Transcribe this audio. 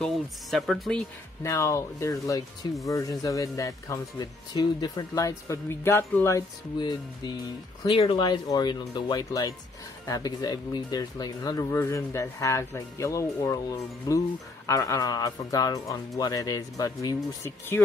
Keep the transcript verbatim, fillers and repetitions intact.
Sold separately. Now there's like two versions of it that comes with two different lights, but we got the lights with the clear lights, or you know, the white lights, uh, because I believe there's like another version that has like yellow or a little blue. I don't, I don't know, I forgot on what it is, but we secure.